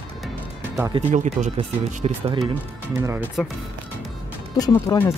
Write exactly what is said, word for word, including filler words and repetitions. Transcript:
Так, эти елки тоже красивые, четыреста гривен. Мне нравится. То, что натурально.